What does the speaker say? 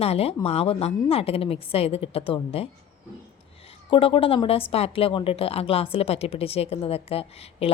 എന്നാൽ മാവ് നന്നായിട്ടിങ്ങനെ മിക്സ് ചെയ്ത് കിട്ടത്തുമുണ്ട്. കൂടെ കൂടെ നമ്മുടെ സ്പാറ്റില കൊണ്ടിട്ട് ആ ഗ്ലാസ്സിൽ പറ്റി പിടിച്ചേക്കുന്നതൊക്കെ.